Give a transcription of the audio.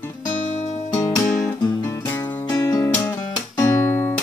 (no speech)